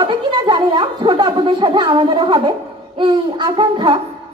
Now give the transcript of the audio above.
হবে কিনা জানি না, ছোট আপুদের সাথে আমাদেরও হবে এই আকাঙ্ক্ষা।